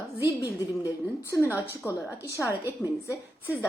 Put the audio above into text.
Zil bildirimlerinin tümünü açık olarak işaret etmenizi sizden